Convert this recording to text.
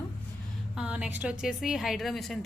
Next వచ్చేసి Hydraa machine.